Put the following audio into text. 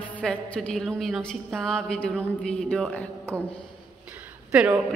Effetto di luminosità, vedo non vedo, ecco. Però.